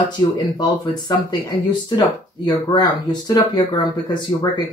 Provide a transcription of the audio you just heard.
You involved with something and you stood up your ground. You stood up your ground because you recognize.